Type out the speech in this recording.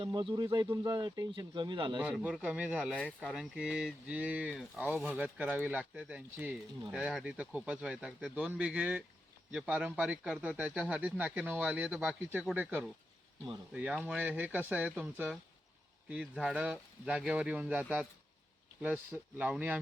मजुरीचाही तुमचा टेन्शन कमी झालं असेल ना? भरपूर कमी झालाय, कारण की जी आवभगत करावी लागते त्यांची, त्यासाठी तर खूपच वैतागते. 2 बिघे जे पारंपरिक करतो त्याच्यासाठीच नाके नऊ आली आहे, तर बाकीचे कुठे करू? तर यामुळे हे कसं आहे तुमचं की झाडं जागेवर येऊन जातात, प्लस लावणी.